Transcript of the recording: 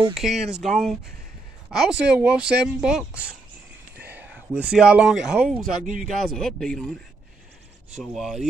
Can is gone. I would say it's worth $7. We'll see how long it holds. I'll give you guys an update on it. So it